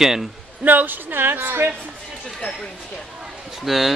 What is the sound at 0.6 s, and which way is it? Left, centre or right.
Speech, right.